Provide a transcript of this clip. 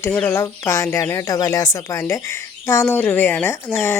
കൂടെയുള്ള പാൻറ്റാണ് കേട്ടോ. Palazzo pant 400 രൂപയാണ്.